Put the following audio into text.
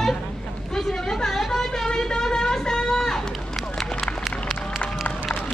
選手の皆さん、改めておめでとうございました。